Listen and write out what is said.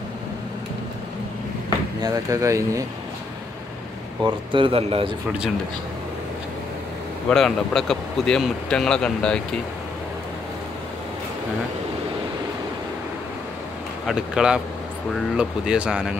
ഇനി അതൊക്കെ കഴിഞ്ഞ് പുറത്തൊരു തല്ലാജ് ഫ്രിഡ്ജുണ്ട്. ഇവിടെ കണ്ടോ, ഇവിടെയൊക്കെ പുതിയ മുറ്റങ്ങളൊക്കെ ഉണ്ടാക്കി. അടുക്കള ഫുള്ള് പുതിയ സാധനങ്ങൾ.